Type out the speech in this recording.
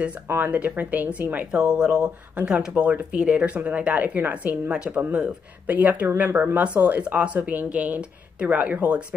On the different things, and you might feel a little uncomfortable or defeated or something like that if you're not seeing much of a move. But you have to remember, muscle is also being gained throughout your whole experience.